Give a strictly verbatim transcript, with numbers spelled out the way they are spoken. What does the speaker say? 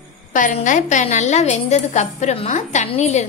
பாருங்க, இப்போ நல்லா வெந்ததுக்கு அப்புறமா தண்ணியிலிருந்து